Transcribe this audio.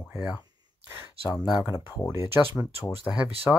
Here. So I'm now going to pour the adjustment towards the heavy side.